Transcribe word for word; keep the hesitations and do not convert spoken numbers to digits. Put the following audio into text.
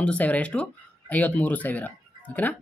ಒಂದು ಸಾವಿರ ಎಷ್ಟು? ಐವತ್ತ್ಮೂರು ಸಾವಿರ, ಓಕೆನಾ?